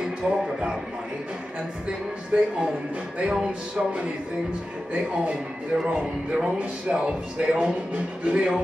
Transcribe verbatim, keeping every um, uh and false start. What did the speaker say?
Talk about money and things they own. They own so many things. They own their own, their own selves. They own, do they own?